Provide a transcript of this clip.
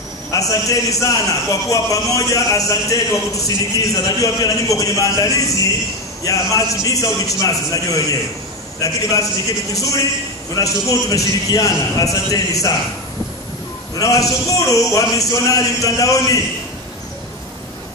Asanteni sana kwa kuwa pamoja, asanteni kwa kutusindikiza. Najua pia na nyimbo kwenye maandalizi ya Machi Misa au Beach Mass, najua wenyewe, lakini basi ni kitu kizuri, tunashukuru tumeshirikiana, asanteni sana. Tunawashukuru wamisionari mtandaoni.